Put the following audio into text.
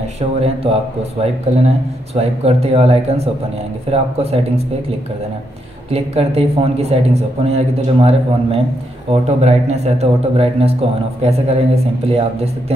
Show हो रहे हैं तो आपको स्वाइप कर लेना है। स्वाइप करते ही all icons open हो जाएंगे। फिर आपको सेटिंग्स पे क्लिक कर देना है। क्लिक करते ही फ़ोन की सेटिंग्स ओपन हो जाएगी। तो जो हमारे फ़ोन में ऑटो ब्राइटनेस है तो ऑटो ब्राइटनेस को ऑन ऑफ कैसे करेंगे, सिंपली आप देख सकते हैं।